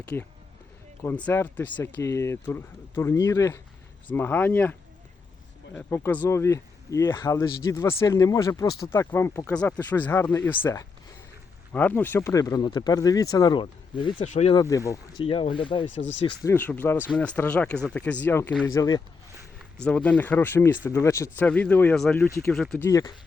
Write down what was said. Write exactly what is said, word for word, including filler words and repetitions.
Всякі концерти, всякі тур- турніри, змагання е, показові. І, але ж дід Василь не може просто так вам показати щось гарне і все. Гарно все прибрано. Тепер дивіться, народ. Дивіться, що я надибав. Я оглядаюся з усіх сторін, щоб зараз мене стражаки за таке зйомки не взяли за одне нехороше місце. До речі, це відео я заллю тільки вже тоді, як.